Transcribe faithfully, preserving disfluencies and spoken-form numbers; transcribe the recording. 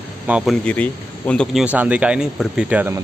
Maupun kiri. Untuk New Santika ini berbeda, teman.